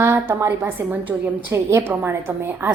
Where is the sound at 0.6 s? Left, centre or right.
Right.